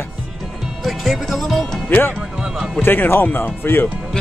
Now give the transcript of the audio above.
It came with the limo? Yeah. We're taking it home though, for you.